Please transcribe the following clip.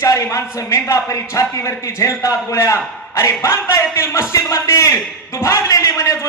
बिचारी माणसं मेंढरापरी छातीवरती झेलतात गोळ्या. अरे, बांधता येतील मस्जिद मंदिर, दुभागलेली मने.